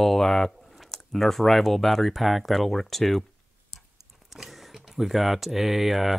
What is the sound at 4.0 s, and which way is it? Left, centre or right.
Vehicle, centre.